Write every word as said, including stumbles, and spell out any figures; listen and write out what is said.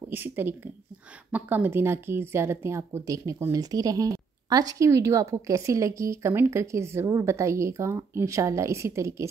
इसी तरीके Mecca Medina की ज़ियारतें आपको देखने को मिलती रहें। आज की वीडियो आपको कैसी लगी कमेंट करके ज़रूर बताइएगा। इंशाअल्लाह इसी तरीके।